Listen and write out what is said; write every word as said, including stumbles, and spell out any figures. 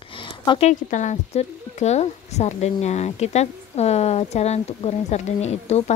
Oke, kita lanjut ke sardennya. Kita e, cara untuk goreng sardennya itu.